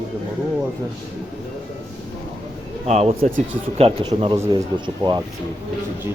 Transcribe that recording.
Діди Морози. А, оце ці цукерки, що на розвес, що по акції. Оці.